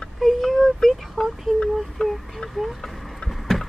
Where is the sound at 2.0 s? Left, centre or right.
Left.